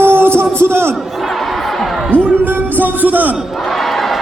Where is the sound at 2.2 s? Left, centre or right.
Right.